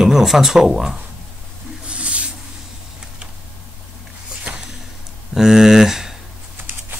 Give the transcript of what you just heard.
有没有犯错误啊？